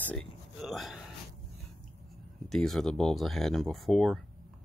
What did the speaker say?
See. These are the bulbs I had in before.